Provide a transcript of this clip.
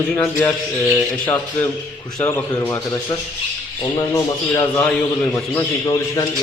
Ucuyla diğer eşe attığım kuşlara bakıyorum arkadaşlar. Onların olması biraz daha iyi olur benim açımdan. Çünkü o dişiden.